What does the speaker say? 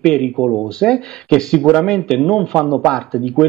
Pericolose, che sicuramente non fanno parte di